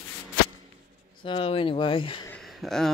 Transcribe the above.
So anyway,